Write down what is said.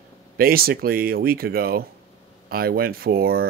Basically, a week ago, I went for